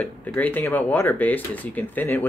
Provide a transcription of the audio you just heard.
The great thing about water-based is you can thin it with